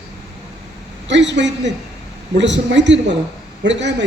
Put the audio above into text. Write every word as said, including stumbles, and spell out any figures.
काहीच माहीत नाही. म्हटलं, सर, माहिती आहे ना मला. म्हणजे काय माहिती?